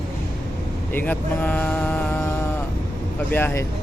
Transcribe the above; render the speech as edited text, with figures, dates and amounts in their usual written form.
Ingat mga kabiyahe.